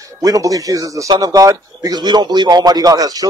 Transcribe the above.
We don't believe Jesus is the Son of God because we don't believe Almighty God has children.